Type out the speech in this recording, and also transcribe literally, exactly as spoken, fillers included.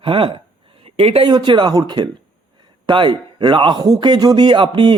হ্যাঁ, এটাই হচ্ছে রাহুর খেল। তাই রাহুকে যদি আপনি